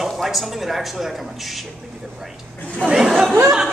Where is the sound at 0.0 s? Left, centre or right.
Centre.